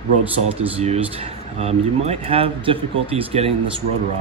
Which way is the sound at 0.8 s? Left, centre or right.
Right.